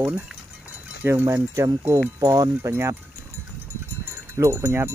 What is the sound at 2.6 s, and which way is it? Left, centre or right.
Speech, right.